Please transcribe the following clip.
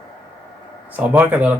Sabaha kadar.